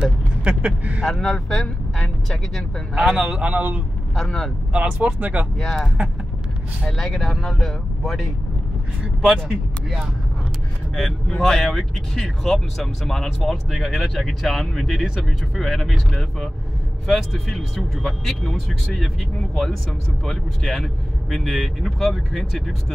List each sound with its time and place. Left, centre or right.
0.4 s speech: right
1.0 s speech: centre
2.9 s a man's voice: centre
3.2 s speech: right
4.1 s speech: centre
4.7 s speech: right
5.6 s speech: centre
6.9 s speech: centre
9.3 s speech: centre
11.0 s speech: centre
20.2 s speech: centre